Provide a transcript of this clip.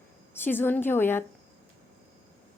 शिजवून घेऊयात.